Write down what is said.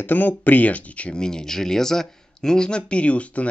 Поэтому, прежде чем менять железо, нужно переустановить.